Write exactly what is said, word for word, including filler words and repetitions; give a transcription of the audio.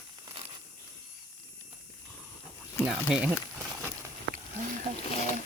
งามแฮง